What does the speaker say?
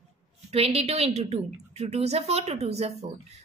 22 into 2, 2 2s are 4, 2 2s are 4.